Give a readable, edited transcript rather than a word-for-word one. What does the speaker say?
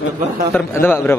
Tebak berapa?